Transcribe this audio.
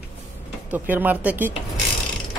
तो फिर मारते किक।